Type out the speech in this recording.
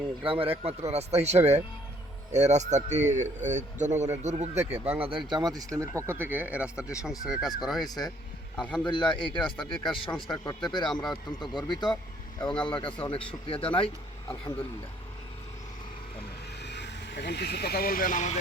গ্রামের একমাত্র রাস্তা হিসেবে এই রাস্তাটি জনগণের দুর্ভোগ দেখে বাংলাদেশ জামাত ইসলামের পক্ষ থেকে এই রাস্তাটি সংস্কারের কাজ করা হয়েছে। আলহামদুলিল্লাহ, এই রাস্তাটির কাজ সংস্কার করতে পেরে আমরা অত্যন্ত গর্বিত এবং আল্লাহর কাছে অনেক শুকরিয়া জানাই। আলহামদুলিল্লাহ। এখন কিছু কথা বলবেন আমাদের।